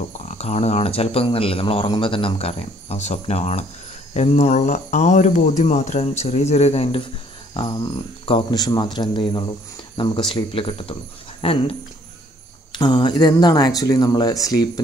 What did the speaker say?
കാണുകയാണ്. ചിലപ്പോൾ അങ്ങനെയല്ലേ, നമ്മൾ ഉറങ്ങുമ്പോൾ തന്നെ നമുക്കറിയാം അത് സ്വപ്നമാണ് എന്നുള്ള ആ ഒരു ബോധ്യം മാത്രം, ചെറിയ ചെറിയ kind of cognition മാത്രമേ എന്ത് ചെയ്യുന്നുള്ളൂ, നമുക്ക് സ്ലീപ്പിൽ കിട്ടത്തുള്ളൂ. ആൻഡ് ഇതെന്താണ് ആക്ച്വലി നമ്മളെ സ്ലീപ്പിനെ